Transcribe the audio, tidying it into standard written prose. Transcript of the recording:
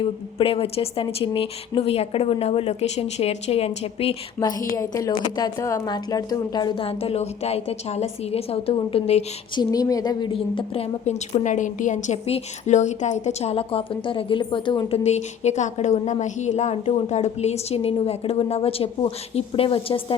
ఇప్పుడే వచ్చేస్తాను చిన్ని, నువ్వు ఎక్కడ ఉన్నావో లొకేషన్ షేర్ చేయి అని చెప్పి మహి అయితే లోహితతో మాట్లాడుతూ ఉంటాడు. దాంతో లోహిత అయితే చాలా సీరియస్ అవుతూ ఉంటుంది. చిన్ని మీద వీడు ఇంత ప్రేమ పెంచుకున్నాడేంటి అని చెప్పి లోహిత అయితే చాలా కోపంతో రగిలిపోతూ ఉంటుంది. ఇక అక్కడ ఉన్న మహి ఇలా అంటూ ఉంటాడు, ప్లీజ్ చిన్ని, నువ్వు ఎక్కడ ఉన్నావో చెప్పు, ఇప్పుడే వచ్చేస్తాను.